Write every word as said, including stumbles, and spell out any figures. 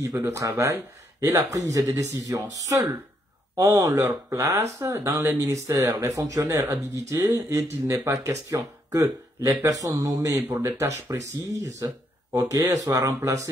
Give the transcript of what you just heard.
De travail et la prise des décisions. Seuls ont leur place dans les ministères les fonctionnaires habilités et il n'est pas question que les personnes nommées pour des tâches précises, ok, soient remplacées.